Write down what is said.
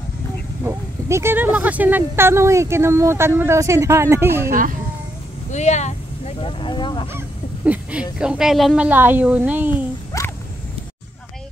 Di ka naman kasi nagtanong eh. Kinumutan mo daw si nanay eh. Kuya, nag-ano ka? Kung kailan malayo na eh.